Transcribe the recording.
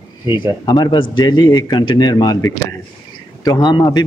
ठीक है। हमारे पास डेली एक कंटेनर माल बिकता है, तो हम अभी।